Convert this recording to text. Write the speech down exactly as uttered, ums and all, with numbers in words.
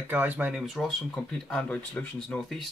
Guys, my name is Ross from Complete Android Solutions Northeast.